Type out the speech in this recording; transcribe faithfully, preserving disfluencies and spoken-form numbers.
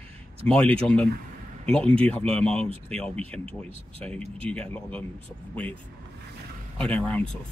It's mileage on them. A lot of them do have lower miles, they are weekend toys. So you do get a lot of them sort of with, I don't know, around sort of